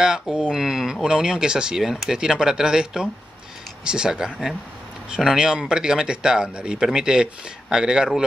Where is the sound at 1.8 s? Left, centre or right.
Centre; by 4.1 s right.